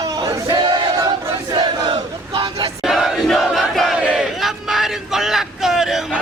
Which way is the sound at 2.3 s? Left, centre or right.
Right.